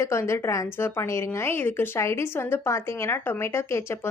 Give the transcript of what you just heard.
வந்து ட்ரான்ஸ்ஃபர் பண்ணிடுங்க. இதுக்கு சைடிஷ் வந்து பார்த்தீங்கன்னா டொமேட்டோ கெச்சப்.